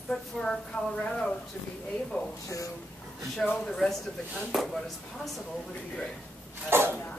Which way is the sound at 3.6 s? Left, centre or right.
Centre.